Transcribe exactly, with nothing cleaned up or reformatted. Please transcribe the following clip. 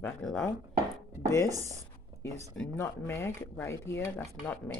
Vanilla. This is nutmeg right here. That's nutmeg.